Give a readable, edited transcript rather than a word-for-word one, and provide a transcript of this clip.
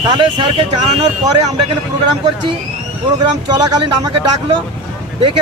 তাহলে স্যারকে জানানোর পরে আমরা এখানে প্রোগ্রাম করছি। প্রোগ্রাম চলাকালীন আমাকে ডাকলো, ডেকে।